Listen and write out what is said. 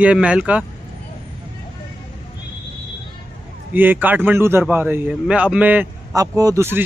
ये महल का, ये काठमांडू दरबार है। ये मैं आपको दूसरी।